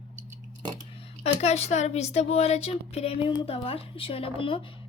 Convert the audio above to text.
Arkadaşlar, bizde bu aracın premiumu da var. Şöyle bunu.